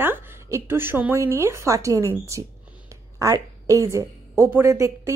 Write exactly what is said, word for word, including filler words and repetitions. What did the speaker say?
একটু সময় নিয়ে ফাটিয়ে নিচ্ছি। আর এই যে ওপরে দেখতেই।